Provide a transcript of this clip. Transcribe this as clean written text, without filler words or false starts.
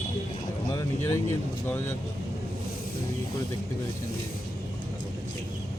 ওনারা নিজেরাই গিয়ে দরজা ইয়ে করে দেখতে পেরেছেন যে ঘটনা ঘটেছে।